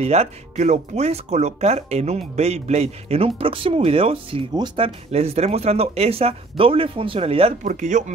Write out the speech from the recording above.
Que lo puedes colocar en un Beyblade. En un próximo video, si gustan, les estaré mostrando esa doble funcionalidad, porque yo